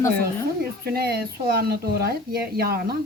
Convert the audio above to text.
Nasıl oluyor? Koyuyorsun. Üstüne soğanı doğrayıp yağına.